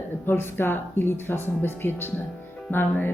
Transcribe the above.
Polska i Litwa są bezpieczne. Mamy